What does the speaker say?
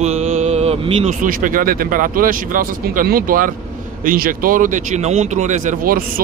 minus 11 grade temperatură și vreau să spun că nu doar injectorul, deci înăuntru în rezervor.